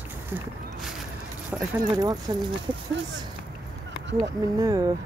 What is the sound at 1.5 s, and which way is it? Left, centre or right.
Keys jangling, centre.